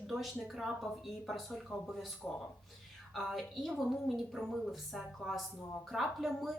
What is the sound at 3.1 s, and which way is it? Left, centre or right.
Speech, centre.